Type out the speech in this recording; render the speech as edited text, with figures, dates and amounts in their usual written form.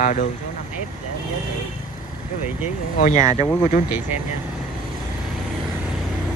Đường số 5F để em giới thiệu cái vị trí của ngôi nhà cho quý cô chú anh chị xem nha.